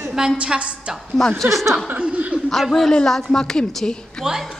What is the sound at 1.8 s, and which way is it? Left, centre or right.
Chuckle, right.